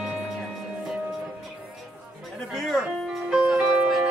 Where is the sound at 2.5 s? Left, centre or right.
Centre.